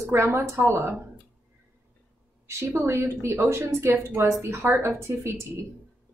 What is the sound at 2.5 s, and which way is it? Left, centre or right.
Speech, right.